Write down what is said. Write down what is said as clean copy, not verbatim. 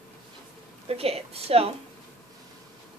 Okay, so.